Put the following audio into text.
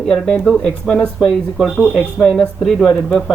ಎರಡನೇದು x minus 5 is equal to x minus 3 divided by 5.